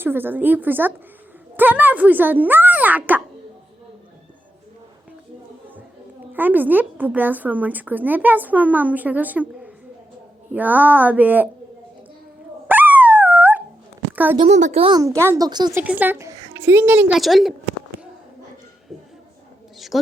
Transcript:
Fırsat, iyi fırsat, temel fırsat ne alaka? Yani biz niye bu beyaz forma çıkıyoruz? Ne beyaz formaymış arkadaşım? Ya abi. Kardıma bakalım. Gel 98 lan. Senin gelin kaç öldüm.